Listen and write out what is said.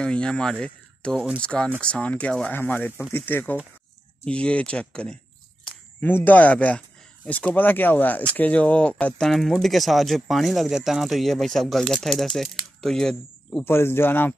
हुई हैं हमारे, तो उसका नुकसान क्या हुआ है हमारे पपीते को, ये चेक करें, मुद्दा आया पिया। इसको पता क्या हुआ है, इसके जो तने मुड के साथ जो पानी लग जाता है ना, तो ये भाई सब गल जाता है इधर से, तो ये ऊपर जो है ना।